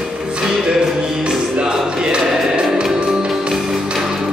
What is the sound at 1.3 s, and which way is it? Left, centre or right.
Music, right.